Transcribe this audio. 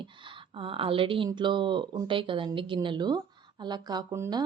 Already ఇంట్లో ఉంటాయి కదండి గిన్నెలు, అలా కాకుండా.